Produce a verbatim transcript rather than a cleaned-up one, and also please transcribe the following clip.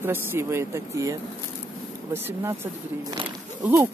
Красивые такие. восемнадцать гривен. Лук.